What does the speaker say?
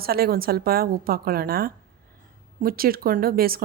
ಮಸಾಲೆಗೆ ಒಂದು ಸ್ವಲ್ಪ ಉಪ್ಪು ಹಾಕ್ಕೊಳ್ಳೋಣ. ಮುಚ್ಚಿಟ್ಕೊಂಡು ಬೇಯಿಸ್ಕೊಂಡು.